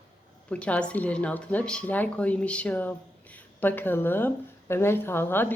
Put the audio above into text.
Bu kaselerin altına bir şeyler koymuşum. Bakalım Ömer Talha.